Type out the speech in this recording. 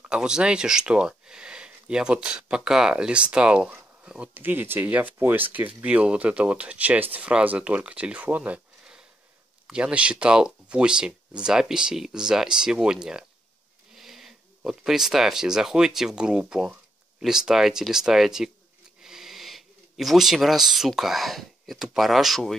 А вот знаете что? Я вот пока листал, вот видите, я в поиске вбил вот эту вот часть фразы «только телефоны». Я насчитал 8 записей за сегодня. Вот представьте, заходите в группу, листаете, листаете, и 8 раз, сука, эту парашу вы.